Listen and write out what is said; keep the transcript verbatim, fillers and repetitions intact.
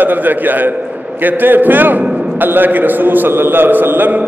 दर्जा क्या है। कहते हैं फिर अल्लाह के रसूल सल्लल्लाहु अलैहि वसल्लम।